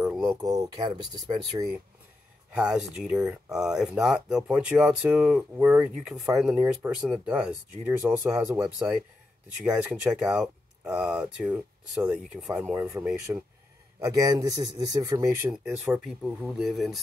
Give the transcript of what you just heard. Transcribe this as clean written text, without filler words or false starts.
Local cannabis dispensary has Jeeter. If not, they'll point you out to where you can find the nearest person that does. Jeeter's also has a website that you guys can check out too, so that you can find more information. Again, this information is for people who live in